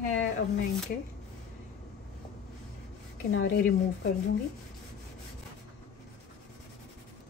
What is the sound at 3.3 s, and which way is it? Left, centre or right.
Speech, left.